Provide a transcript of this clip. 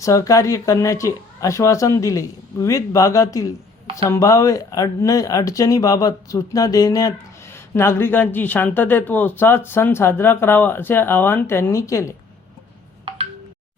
सहकार्य करण्याचे आश्वासन दिले. विविध भागातील संभाव्य अडचणीबाबत सूचना देण्यात नागरिकांनी शांततेत व उत्साहात सण साजरा करावा, असे आवाहन त्यांनी केले.